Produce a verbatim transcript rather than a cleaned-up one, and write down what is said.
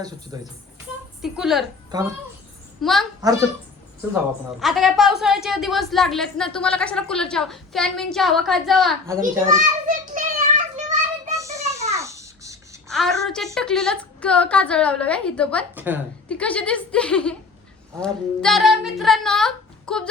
काय स्वच्छ धुवायचं? ती कूलर. का बरं? मग? अरे चल चल, जाऊ आपण आरू. आता काय पावसाळ्याचे दिवस लागलेत ना, तुम्हाला कशाला कूलरची हवा, फॅन बिनची हवा खात जावा. आज आमच्या आरू आरूच्या टकलीलाच क- काजळ लावलं काय इथं पण, ती कशी दिसते. आरू. तर मित्रांनो, खूप.